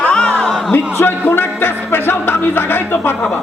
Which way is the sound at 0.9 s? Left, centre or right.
Left.